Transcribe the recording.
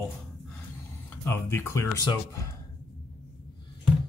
Of the clear soap.